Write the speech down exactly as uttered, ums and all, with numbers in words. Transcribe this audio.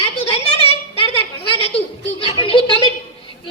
તું ધંધા ને તાર તાર ભણવા નતું તું ના ભણે. હું તમે.